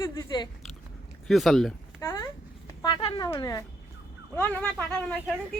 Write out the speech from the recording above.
দিছে। কি ছাড়লে? কারণ পাঠান না মনে হয়। ও নমায় পাঠান না সেদিন কি।